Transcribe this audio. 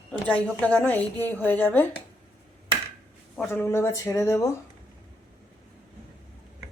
তো যাই হোক না কেন, এই দিয়েই হয়ে যাবে। পটলগুলো এবার ছেড়ে দেবো।